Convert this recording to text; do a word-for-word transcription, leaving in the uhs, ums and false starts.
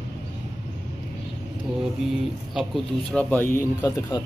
तो अभी आपको दूसरा भाई इनका दिखाते।